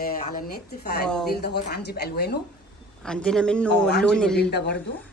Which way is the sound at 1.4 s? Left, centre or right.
Left.